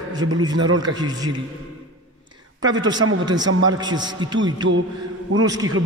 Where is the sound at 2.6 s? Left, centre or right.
Centre.